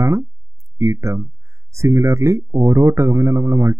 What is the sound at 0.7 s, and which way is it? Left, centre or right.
Speech, right.